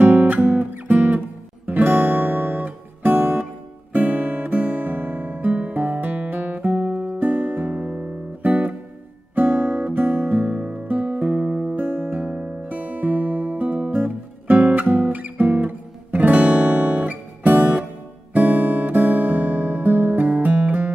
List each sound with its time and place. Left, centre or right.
0.0 s guitar: right
1.7 s music: right
11.7 s music: right